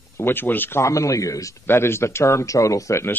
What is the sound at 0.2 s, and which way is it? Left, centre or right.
Speech, left.